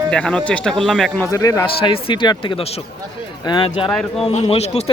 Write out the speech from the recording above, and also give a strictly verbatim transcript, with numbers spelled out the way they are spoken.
দেখানোর চেষ্টা করলাম এক নজরে রাজশাহী সিটি হাট থেকে। দর্শক, আহ, যারা এরকম মহিষ খুঁজতে।